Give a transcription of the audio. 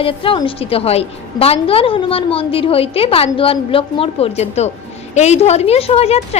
শোভাযাত্রা অনুষ্ঠিত হয় বান্দোয়ান হনুমান মন্দির হইতে বান্দোয়ান ব্লক মোড় পর্যন্ত। এই ধর্মীয় শোভাযাত্রা।